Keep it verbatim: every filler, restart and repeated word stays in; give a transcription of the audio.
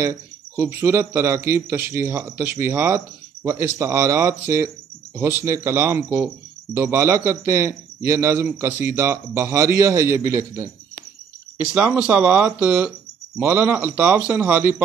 है। खूबसूरत तराकीब, तशबीहात व इस्तिआरात से हुस्न कलाम को दोबाला करते हैं। ये नज़्म कसीदा बहारिया है, ये भी लिख दें। इस्लाम मसावात मौलाना अल्ताफ़ हुसैन हाली।